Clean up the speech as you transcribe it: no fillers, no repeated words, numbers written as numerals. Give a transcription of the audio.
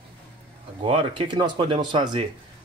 Agora, o que que nós podemos fazer?